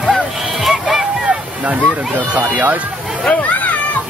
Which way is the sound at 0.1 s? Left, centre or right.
Centre.